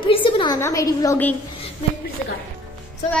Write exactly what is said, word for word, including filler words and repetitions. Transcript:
फिर से बनाना मेरी व्लॉगिंग, मैं फिर से कर। सो।